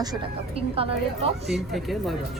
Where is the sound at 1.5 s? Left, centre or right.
Centre.